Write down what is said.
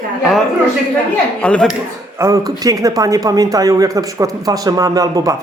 W różnych to nie. Ale wy, a piękne panie pamiętają, jak na przykład wasze mamy albo babcie.